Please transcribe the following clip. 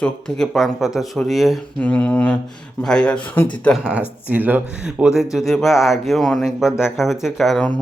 চোখ থেকে পান পাতা সরিয়ে ভাই আর সন্দিতা হাসছিল। ওদের যদি বা আগেও অনেকবার দেখা হয়েছে, কারণ।